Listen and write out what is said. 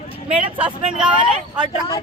Madam suspend కావాలి.